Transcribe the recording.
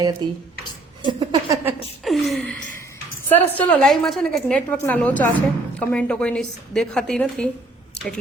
હતી. સરસ, ચલો, લાઈવમાં છે ને કંઈક નેટવર્કના લોચા છે, કમેન્ટો કોઈની દેખાતી નથી. એટલે.